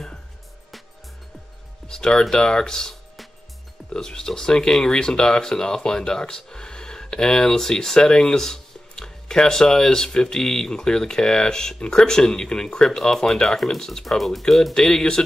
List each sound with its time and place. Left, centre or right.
1.9 s speech: centre
14.0 s speech: centre